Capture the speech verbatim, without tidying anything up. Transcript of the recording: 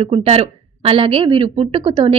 కోరుకుంటారు. అలాగే వీరు పుట్టుకతోనే.